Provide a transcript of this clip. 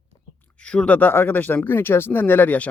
Şurada da arkadaşlarım gün içerisinde neler yaşanmış.